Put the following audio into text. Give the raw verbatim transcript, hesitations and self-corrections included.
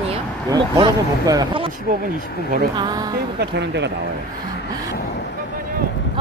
못 걸어서 못 가요. 한 십오 분, 이십 분 걸어. 아. 케이블카 타는 데가 나와요.